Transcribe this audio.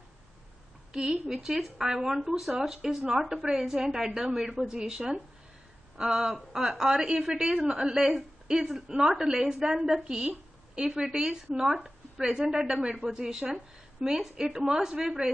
Key which is I want to search is not present at the mid position, or if it is not less than the key, if it is not present at the mid position, means it must be present.